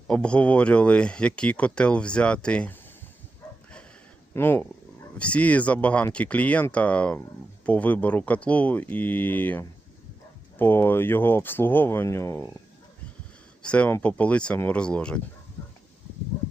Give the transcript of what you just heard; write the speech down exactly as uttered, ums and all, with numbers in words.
Обговорювали, який котел взяти. Ну, всі забаганки клієнта по вибору котлу і по його обслуговуванню, все вам по полицям розложать.